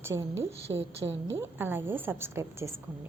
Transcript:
చేయండి, షేర్ చేయండి, అలాగే సబ్స్క్రైబ్ చేసుకోండి.